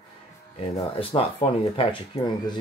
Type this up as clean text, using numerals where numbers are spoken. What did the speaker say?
And it's not funny to Patrick Ewing because